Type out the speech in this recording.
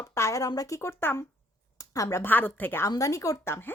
Tyre আমরা কি করতাম? আমরা ভারত থেকে আমদানি করতাম। হ্যাঁ।